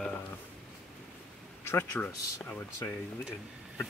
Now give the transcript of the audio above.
Treacherous, I would say,